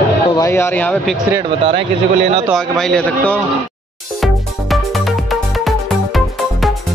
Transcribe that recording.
तो भाई यार यहाँ पे फिक्स रेट बता रहे हैं, किसी को लेना तो आके भाई ले सकते हो।